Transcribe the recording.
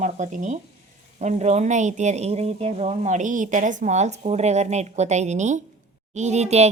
ಮಾಡ್ಕೋತೀನಿ. ಒಂದು ರೌಂಡ್ನ ಈ ರೀತಿಯಾಗಿ ರೌಂಡ್ ಮಾಡಿ ಈ ಥರ ಸ್ಮಾಲ್ ಸ್ಕ್ರೂ ಡ್ರೈವರ್ನ ಇಟ್ಕೋತಾ ಇದ್ದೀನಿ. ಈ ರೀತಿಯಾಗಿ.